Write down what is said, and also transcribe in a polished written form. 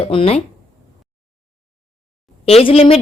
ఉన్నాయి. Age limit.